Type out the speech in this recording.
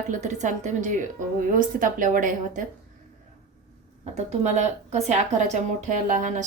टाकलं तरी चालते, म्हणजे व्यवस्थित आपल्या वड्या होत्यात. आता तुम्हाला कसे आकाराच्या मोठ्या लहान.